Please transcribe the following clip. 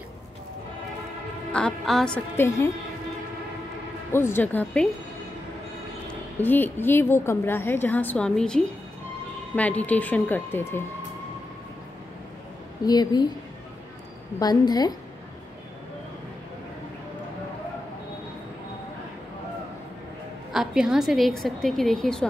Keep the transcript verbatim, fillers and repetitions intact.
आप आ सकते हैं उस जगह पे। ये ये वो कमरा है जहाँ स्वामी जी मेडिटेशन करते थे। ये अभी बंद है। आप यहाँ से देख सकते हैं कि देखिए स्वामी।